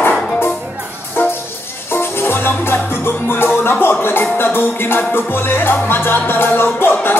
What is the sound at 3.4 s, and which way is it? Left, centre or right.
Music, left.